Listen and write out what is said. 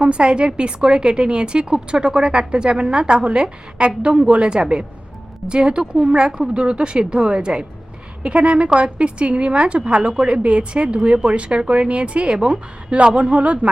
সাইজের পিস করে কেটে নিয়েছি। খুব ছোট করে কাটতে যাবেন না, তাহলে একদম গলে যাবে, যেহেতু কুমড়া খুব দ্রুত সিদ্ধ হয়ে যায়। এখানে আমি কয়েক পিস চিংড়ি মাছ ভালো করে বেছে ধুয়ে পরিষ্কার করে নিয়েছি এবং লবণ হলুদ।